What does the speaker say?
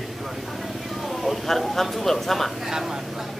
Oh, harga sama berapa? Sama? Sama.